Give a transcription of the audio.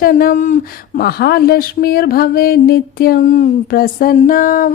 മഹാലക്ഷ്മീർഭവേ നിത്യം പ്രസന്ന.